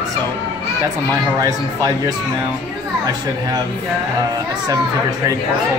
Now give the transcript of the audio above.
So that's on my horizon. 5 years from now, I should have a seven-figure trading portfolio.